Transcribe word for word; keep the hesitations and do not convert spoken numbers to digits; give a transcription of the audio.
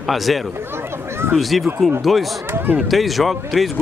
A zero. Inclusive com dois, com três jogos, três gols.